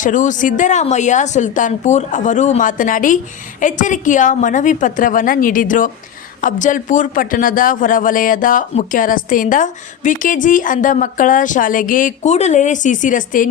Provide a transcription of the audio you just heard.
ಸಿದ್ದರಾಮಯ್ಯ ಸುಲ್ತಾನ್ಪುರ್ ಅವರು ಮಾತನಾಡಿ ಎಚ್ಚರಿಕೆಯ ಮನವಿ ಪತ್ರವನ್ನು ನೀಡಿದರು. ಅಫ್ಜಲ್ಪುರ್ ಪಟ್ಟಣದ ಹೊರವಲಯದ ಮುಖ್ಯ ರಸ್ತೆಯಿಂದ ವಿಕೆಜಿ ಅಂಧ ಮಕ್ಕಳ ಶಾಲೆಗೆ ಕೂಡಲೇ ಸಿಸಿ ರಸ್ತೆ.